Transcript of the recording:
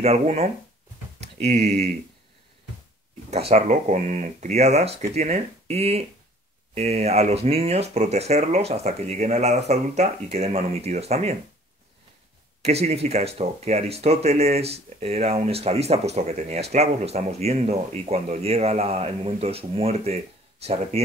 Alguno y casarlo con criadas que tiene y a los niños protegerlos hasta que lleguen a la edad adulta y queden manumitidos también. ¿Qué significa esto? Que Aristóteles era un esclavista, puesto que tenía esclavos, lo estamos viendo, y cuando llega el momento de su muerte se arrepiente.